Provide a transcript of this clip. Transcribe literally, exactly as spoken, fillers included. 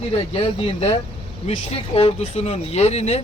Bedir'e geldiğinde müşrik ordusunun yerini